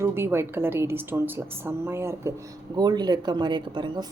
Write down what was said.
Ruby white colour ஏடி ஸ்டோன்ஸில் செம்மையாக இருக்குது. கோல்டில் இருக்க மாதிரி இருக்குது பாருங்கள்.